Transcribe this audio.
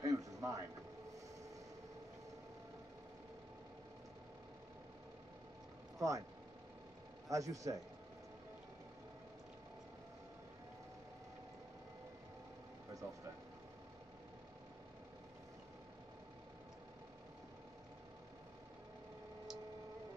Payment is mine. Fine. As you say. Where's off then?